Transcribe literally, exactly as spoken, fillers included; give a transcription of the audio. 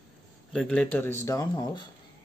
Regulator is down, off.